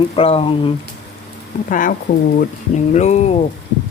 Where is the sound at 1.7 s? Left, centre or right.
Left.